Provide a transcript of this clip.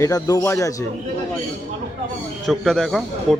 এটা দোবাজ আছে, চোখটা দেখো।